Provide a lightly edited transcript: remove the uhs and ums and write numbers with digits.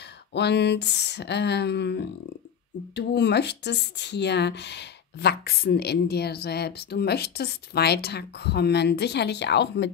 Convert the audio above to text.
Und du möchtest hier wachsen in dir selbst. Du möchtest weiterkommen. Sicherlich auch mit